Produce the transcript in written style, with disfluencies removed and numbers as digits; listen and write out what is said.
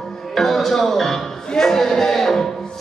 8, 7,